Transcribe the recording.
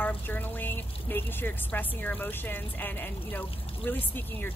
Of journaling, making sure you're expressing your emotions and really speaking your